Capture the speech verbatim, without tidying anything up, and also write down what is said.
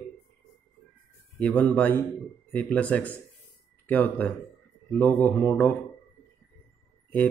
ये one by a plus x क्या होता है? Log of mod of a.